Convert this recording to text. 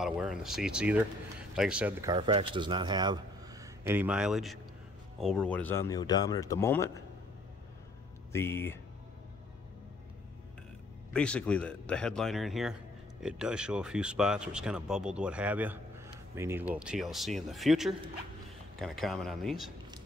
Of wear in the seats either. Like I said, the Carfax does not have any mileage over what is on the odometer at the moment. Basically the headliner in here, it does show a few spots where it's kind of bubbled, what have you. May need a little TLC in the future. Kind of comment on these.